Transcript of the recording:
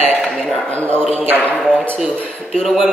The men are unloading and I'm going to do the women.